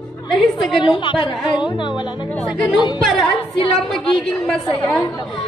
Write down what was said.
Dahil sa ganong paraan sila magiging masaya.